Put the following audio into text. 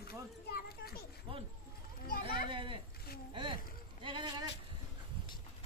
कौन? कौन? अरे अरे अरे अरे।